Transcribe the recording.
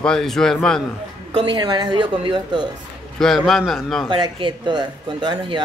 ¿Y sus hermanos? Con mis hermanas vivo, conmigo todos. ¿Sus hermanas? No. ¿Para qué todas? Con todas nos llevamos.